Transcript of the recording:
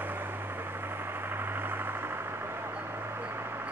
(no speech)